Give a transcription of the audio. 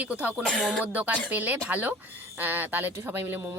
কোথাও কোনো মোমোর দোকান পেলে ভালো, তাহলে একটু সবাই মিলে মোমো।